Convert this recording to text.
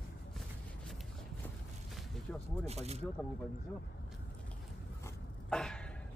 Ну что, смотрим, повезет нам, не повезет.